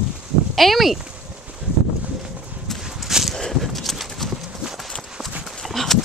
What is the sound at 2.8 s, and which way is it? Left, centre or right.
Walk, centre.